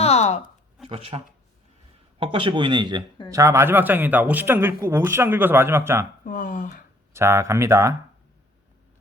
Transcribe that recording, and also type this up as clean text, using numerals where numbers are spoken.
그렇죠. 헛것이 보이네 이제. 자, 마지막 장입니다. 50장 긁고 50장 긁어서 마지막 장. 와. 자, 갑니다.